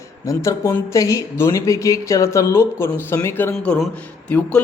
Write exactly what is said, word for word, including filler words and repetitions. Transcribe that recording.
नंतर कोणत्याही दोन्हीपैकी एक चलाचा लोप करून समीकरण करून ती उकल.